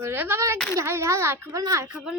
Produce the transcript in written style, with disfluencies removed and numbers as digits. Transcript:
ওরে বাবা, কি ঝাল ঝাল, আর খাবো না, আর খাবো না।